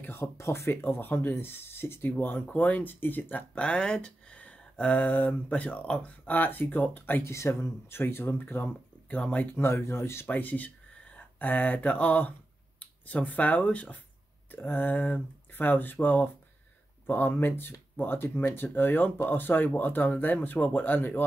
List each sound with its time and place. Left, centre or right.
0.0 s speech: left
7.2 s speech: left
9.6 s speech: left
10.2 s speech: left